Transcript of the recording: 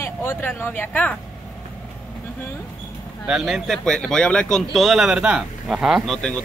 Otra novia acá. Realmente, pues, voy a hablar con toda la verdad. Ajá. No tengo.